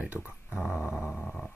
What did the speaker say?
とか。